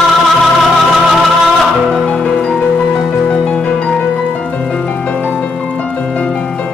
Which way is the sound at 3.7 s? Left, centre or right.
Centre.